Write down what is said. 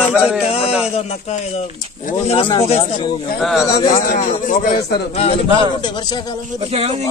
ఏదో నక్క ఏదో పోగేస్తారు. వర్షాకాలం.